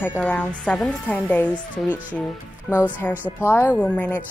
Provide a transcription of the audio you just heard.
Take around 7 to 10 days to reach you. Most hair supplier will manage.